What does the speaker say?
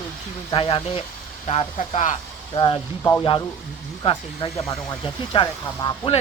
ကီဝင်ဒိုင်ယာနဲ့ဒါတစ်ဖက်ကလီပေါယာတို့နယူကာဆယ်ယူနိုက်တက်မှာတော့ရန်ဖြစ်ကြတဲ့အခါမှာကိုလ